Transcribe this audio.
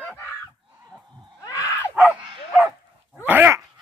Aya.